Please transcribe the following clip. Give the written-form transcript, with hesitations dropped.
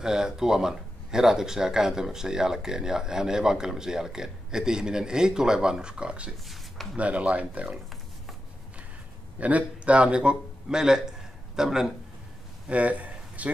tuoman herätyksen ja kääntymyksen jälkeen ja hänen evankeliumisen jälkeen, että ihminen ei tule vanhurskaaksi näillä lainteoilla. Ja nyt tämä on niin meille tämmöinen.